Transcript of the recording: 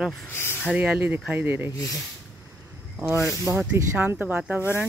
हरियाली दिखाई दे रही है और बहुत ही शांत वातावरण।